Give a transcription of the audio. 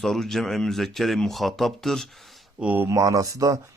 Cem'i müzekkeri muhataptır. O manası da.